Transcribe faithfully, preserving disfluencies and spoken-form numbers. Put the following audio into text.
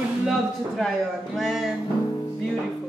Love to try on, man. Beautiful.